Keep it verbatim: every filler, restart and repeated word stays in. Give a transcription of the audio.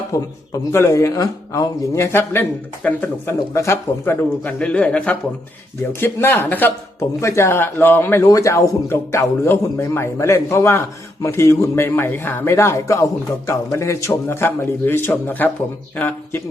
ผมผมก็เลยเออเอาอย่างเงี้ยครับเล่นกันสนุกสนุกนะครับ ผมก็ดูกันเรื่อยๆนะครับ ผมเดี๋ยวคลิปหน้านะครับ ผมก็จะลองไม่รู้ว่าจะเอาหุ่นเก่าๆหรือเอาหุ่นใหม่ๆมาเล่น เพราะว่าบางทีหุ่นใหม่ๆหาไม่ได้ ก็เอาหุ่นเก่าๆมาให้ชมนะครับ มารีวิวให้ชมนะครับ ผมนะคลิป